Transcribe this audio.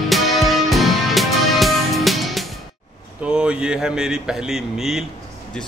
तो ये है मेरी पहली मील, जिस।